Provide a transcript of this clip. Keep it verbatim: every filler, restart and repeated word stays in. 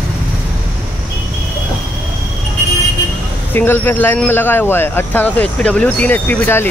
Single phase line में लगाया हुआ है, अट्ठारह सौ H P W, तीन एच पी बिटाली।